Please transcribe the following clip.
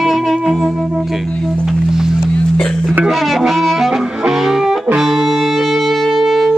Okay.